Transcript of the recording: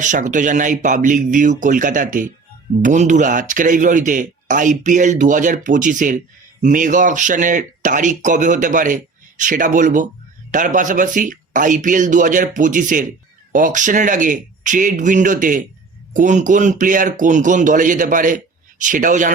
স্বাগত জানাই public view কলকাতাতে। বন্ধুরা, আজকের এই ভিডিওতে আইপিএল 2025-এর মেগা অকশনের তারিখ কবে হতে পারে সেটা বলবো। তার পাশাপাশি আইপিএল 2025-এর অকশনের আগে ট্রেড উইন্ডোতে কোন কোন প্লেয়ার কোন কোন দলে যেতে পারে সেটাও জানাবো।